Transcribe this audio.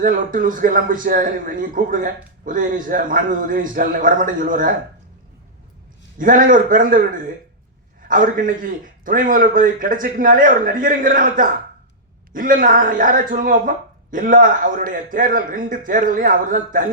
லொட்டு லூசுக்கு எல்லாம் போய் நீங்கள் கூப்பிடுங்க, உதயநிதி மாண்பு உதயநிதி ஸ்டாலின் வரமாட்டேன்னு சொல்லுவார. இதானங்க ஒரு பிறந்த வீடு. அவருக்கு இன்னைக்கு துணை முதல்வர் பதவி கிடைச்சிட்டுனாலே அவர் நடிகருங்கிறனால தான். இல்லை நான் யாரா சொல்லுங்க பாப்போம். எல்லா அவருடைய தேர்தல் 2 தேர்தலையும் அவர் தான் தனி.